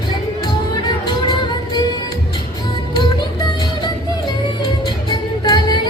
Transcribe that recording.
என்னோடு கூட வந்து நான் குனிந்த இடத்திலே என் தலை.